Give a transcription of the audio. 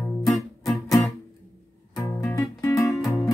(no speech)